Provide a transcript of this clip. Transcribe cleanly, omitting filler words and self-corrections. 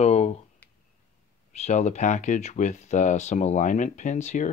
Sell the package with some alignment pins here.